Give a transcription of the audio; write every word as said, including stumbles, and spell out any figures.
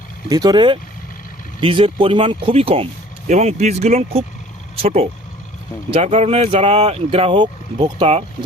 ভিতরে বীজের পরিমাণ খুবই কম এবং বীজগুলো খুব ছোট, যার কারণে যারা গ্রাহক ভোক্তা।